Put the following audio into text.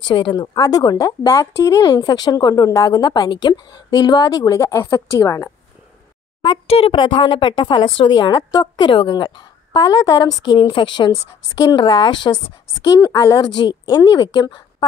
വരുന്നു. അതുകൊണ്ട് bacterial infection കൊണ്ടുണ്ടാകുന്ന പനിക്കും വില്വാദി ഗുളിക എഫക്റ്റീവാണ്. മറ്റൊരു പ്രധാനപ്പെട്ട ഫലശ്രുതിയാണ് ത്വക്ക് രോഗങ്ങൾ. പലതരം skin infections, skin rashes, skin allergy എന്നിവയ്ക്കും.